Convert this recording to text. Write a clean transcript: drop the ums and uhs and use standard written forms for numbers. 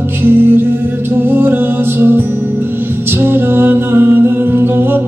바퀴를 돌아서 자라나는 것.